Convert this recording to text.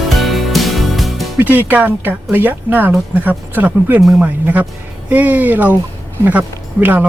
วิธีการกะระยะหน้ารถนะครับสำหรับเพื่อนๆมือใหม่นะครับ เออเรานะครับ เวลาเรา